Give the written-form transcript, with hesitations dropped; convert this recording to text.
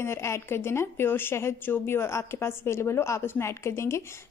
अंदर ऐड कर देना। प्योर शहद जो भी आपके पास अवेलेबल हो आप उसमें ऐड कर देंगे।